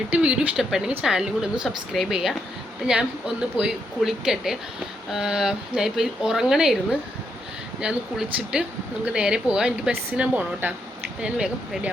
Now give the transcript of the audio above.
Video ഇഷ്ടപ്പെട്ടെങ്കിൽ ചാനലും കൂടെ ഒന്ന് സബ്സ്ക്രൈബ് ചെയ്യുക. അപ്പം ഞാൻ ഒന്ന് പോയി കുളിക്കട്ടെ. ഞാനിപ്പോൾ ഉറങ്ങണമായിരുന്നു. ഞാൻ ഒന്ന് കുളിച്ചിട്ട് നമുക്ക് നേരെ പോകാം. എനിക്ക് ബസ്സിന് പോകണം കേട്ടോ. അപ്പം ഞാൻ വേഗം റെഡി.